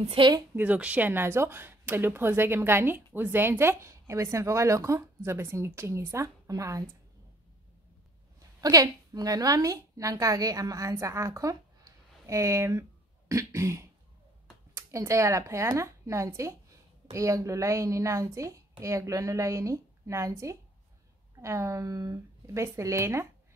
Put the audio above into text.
Ngithe ngizokushiya nazo, ngicela uphoze-ke mngani uzenze, ebese emva kwalokho ngizobe sengikutshengisa ama-answer. Okay, mngani wami, nanka-ke ama-answer akho. Ense yalaphayana nansi, eya kulo layini nansi, eya kulona layini nansi, bese lena.